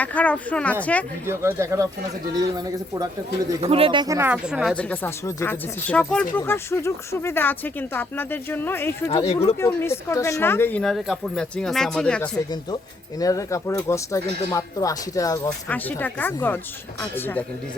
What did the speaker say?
দেখার অপশন আছে। ভিডিও করে দেখার অপশন আছে, ডেলিভারি ম্যানের কাছে প্রোডাক্টটা খুলে দেখে খুলে দেখানোর অপশন আছে। ভাইয়াদের কাছে আসলে যেটা দিচ্ছি সেটা দিচ্ছি। সকল প্রকার সুযোগ সুবিধা আছে কিন্তু আপনাদের জন্য, এই সুযোগগুলো আর এগুলো কেউ মিস করবেন না। সঙ্গে ইনারের কাপড় ম্যাচিং আছে আমাদের কাছে কিন্তু। ইনারের কাপড়ের গজটা কিন্তু মাত্র 80 টাকা গজ কিন্তু 80 টাকা থাকতেছে। গজ। আচ্ছা। এই যে দেখেন।